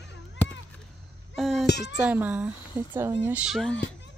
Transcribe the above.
Chỉ chơi mà, chỉ chơi nhớ xia.